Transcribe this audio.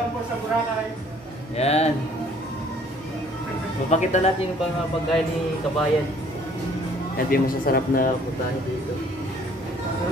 Po sa Boracay. Yan. Mapakita natin yung mga pagkain ni Kabayan. Ito yung masasarap na putahe dito.